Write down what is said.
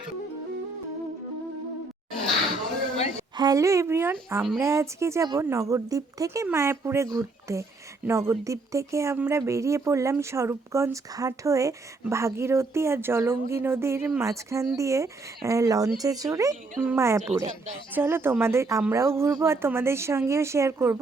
Hello everyone, আমরা আজকে যাব নবদ্বীপ থেকে মায়াপুরে ঘুরতে। নবদ্বীপ থেকে আমরা বেরিয়ে পড়লাম স্বরূপগঞ্জ ঘাট হয়ে ভাগীরথী আর জলঙ্গি নদীর মাঝখান দিয়ে লঞ্চে চড়ে মায়াপুরে। চলো তোমাদের আমরাও ঘুরবো আর তোমাদের সঙ্গেও শেয়ার করব।